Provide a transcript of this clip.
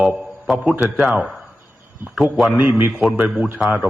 พระพุทธเจ้า ทุกวันนี้มีคนไปบูชาต่อ